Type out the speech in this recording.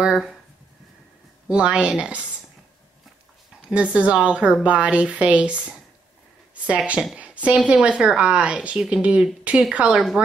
Lioness. This is all her body, face section. Same thing with her eyes. You can do two color.